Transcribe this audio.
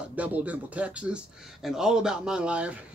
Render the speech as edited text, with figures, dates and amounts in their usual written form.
Double Dimple, Texas, and all about my life.